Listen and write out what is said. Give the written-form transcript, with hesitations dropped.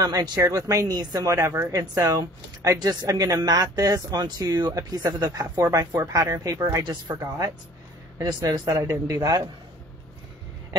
And shared with my niece and whatever. And so I'm going to mat this onto a piece of the 4x4 pattern paper. I just forgot. I just noticed that I didn't do that. And